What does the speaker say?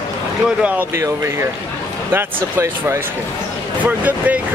Go to Albi over here. That's the place for ice cream. For a good bakery.